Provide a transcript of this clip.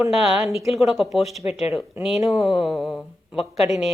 కాకుండా నిఖిల్ కూడా ఒక పోస్ట్ పెట్టాడు, నేను ఒక్కడినే.